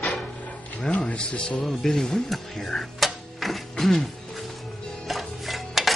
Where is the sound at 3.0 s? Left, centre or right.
Centre.